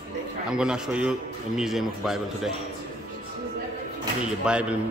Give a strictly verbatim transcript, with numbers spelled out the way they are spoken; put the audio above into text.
I'm gonna show you a museum of Bible today. ይሄ የ Bible.